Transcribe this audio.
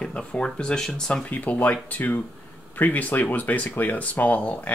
In the forward position, some people like to, previously it was basically a small